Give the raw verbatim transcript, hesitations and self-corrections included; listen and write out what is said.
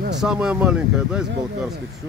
Самая маленькая, да, из балкарских. Все.